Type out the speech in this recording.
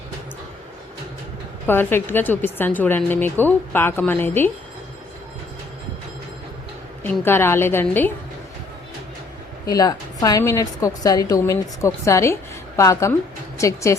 పర్ఫెక్ట్గా చూపిస్తాను చూడండి మీకు. పాకం అనేది ఇంకా రాలేదండి. ఇలా 5 మినిట్స్కి ఒకసారి, 2 మినిట్స్కి ఒకసారి పాకం చెక్.